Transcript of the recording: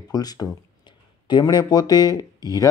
તેમણે પોતે હીરા.